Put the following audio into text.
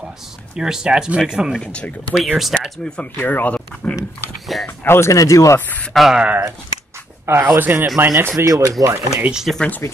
Class. Your stats moved from. I can take it. Wait, your stats moved from here all the. I was gonna do a. I was gonna. My next video was what? An age difference between.